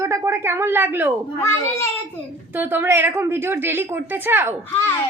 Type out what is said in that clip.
ওটা করে কেমন লাগলো? ভালো লেগেছে। তো তোমরা এরকম ভিডিও ডেলি করতে চাও? হ্যাঁ।